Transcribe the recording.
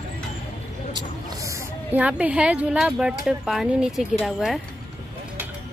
यहाँ पे है झूला, बट पानी नीचे गिरा हुआ है।